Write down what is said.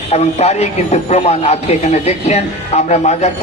এবং তারই কিন্তু প্রমাণ আজকে এখানে দেখছেন। আমরা মাজার।